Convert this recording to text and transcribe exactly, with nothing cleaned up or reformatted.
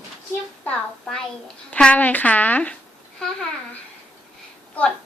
คลิปต่อไปนะคะ ท่าอะไรคะ ฮ่าฮ่ากด